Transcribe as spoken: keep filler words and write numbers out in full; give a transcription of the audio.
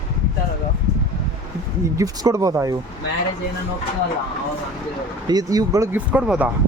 Gifts ಕೊಡ್ಬೋದಾ ಇವು? Marriage ಏನನ್ನ ಹೋಗ್ತಾವಲ್ಲ, ಅವಾಗ ಅಂದಿರೋದು. ಇ- ಇವುಗಳು ಗಿಫ್ಟ್ ಕೊಡ್ಬೋದಾ?